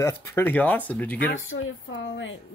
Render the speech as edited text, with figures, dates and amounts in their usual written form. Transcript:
That's pretty awesome. Did you get it? I'll show you far away.